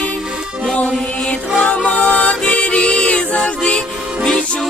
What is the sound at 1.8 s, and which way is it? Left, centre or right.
Music, left.